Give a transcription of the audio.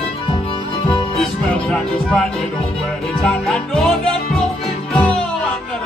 He smelled that his brand, you know where it's at. I know that no.